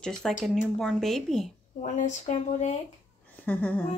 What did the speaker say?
Just like a newborn baby. Want a scrambled egg?